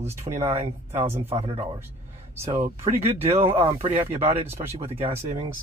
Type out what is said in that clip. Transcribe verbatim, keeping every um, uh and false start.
It's twenty-nine thousand five hundred dollars. So pretty good deal. I'm pretty happy about it, especially with the gas savings.